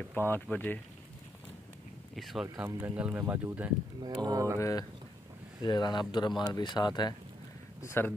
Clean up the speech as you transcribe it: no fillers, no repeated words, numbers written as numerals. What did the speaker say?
5 बजे इस वक्त हम जंगल में मौजूद हैं और राना अब्दुलरहमान भी साथ हैं।